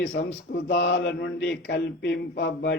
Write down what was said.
సంస్కృతాల నుండి కల్పింపబడి.